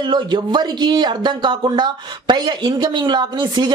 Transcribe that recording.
లో ఎవ్వరికీ అర్థం కాకుండా, పైగా ఇన్కమింగ్ లాక్ ని.